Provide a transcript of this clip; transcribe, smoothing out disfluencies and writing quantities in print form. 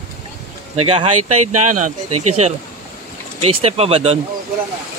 Nag-high tide na, ano? Thank you, sir. May step pa ba doon? Oh, wala na.